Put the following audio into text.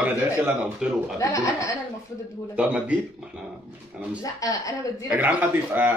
أنا داخل أنا قلت له. لا لا، أنا المفروض اديهولك. طب ما تجيب، ما إحنا أنا مش لا، أنا بديلك. يا جدعان حد يبقى.